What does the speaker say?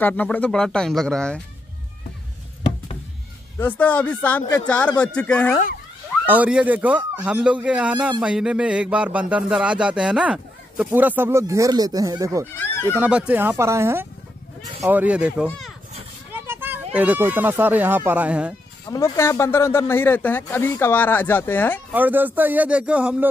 काटना पड़े तो बड़ा टाइम लग रहा है। दोस्तों अभी शाम के 4 बज चुके हैं और ये देखो हम लोग के यहाँ ना महीने में एक बार बंदर अंदर आ जाते हैं ना, तो पूरा सब लोग घेर लेते हैं। देखो इतना बच्चे यहाँ पर आए हैं और ये देखो इतना सारे यहाँ पर आए हैं। हम लोग के यहाँ बंदर अंदर नहीं रहते हैं, कभी कभार आ जाते हैं। और दोस्तों ये देखो हम लोग।